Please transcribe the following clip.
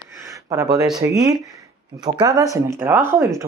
Para poder seguir enfocadas en el trabajo de nuestro